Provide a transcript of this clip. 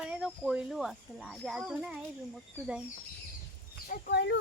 એ તો કોયલું હશે લાગે. આ જો ને, આ રહ્યું મોટું દઈને. કોયલું.